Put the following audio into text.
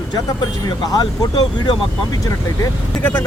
జతపరిచి మీ యొక్క hall photo video మాకు పంపించినట్లయితే వ్యక్తిగతంగా.